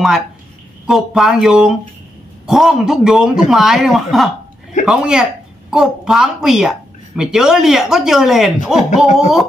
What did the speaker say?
มาด กบพางโยง คล้องทุกโยงทุกไม้เลยว่ะ ของเงียด กบพางเปีย ไม่เจอเหลี่ยก็เจอเลน โอ้โห